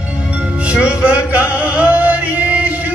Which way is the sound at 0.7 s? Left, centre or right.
Right.